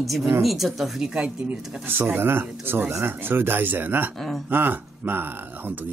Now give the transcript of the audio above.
自分にちょっと振り返ってみるとか、立ち返ってみるとか。そうだな、それ大事だよな。うん。まあ、本当に。